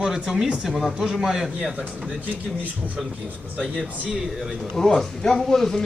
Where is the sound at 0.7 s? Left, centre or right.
Centre.